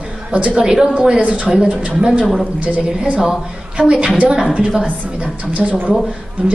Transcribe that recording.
어쨌거나 이런 부분에 대해서 저희가 좀 전면적으로 문제 제기를 해서 향후에 당장은 안 풀릴 것 같습니다. 점차적으로 문제.